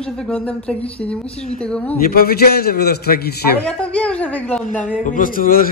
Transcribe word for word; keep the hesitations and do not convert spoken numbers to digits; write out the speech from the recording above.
Że wyglądam tragicznie, nie musisz mi tego mówić. Nie powiedziałem, że wyglądasz tragicznie. Ale ja to wiem, że wyglądam. Po prostu wyglądasz.